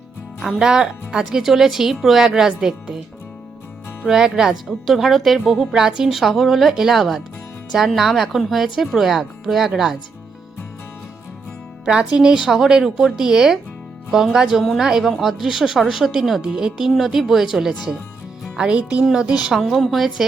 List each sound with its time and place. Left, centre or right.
0.4 s speech: centre
4.0 s a woman's voice: centre
11.9 s a woman's voice: centre
19.5 s a woman's voice: centre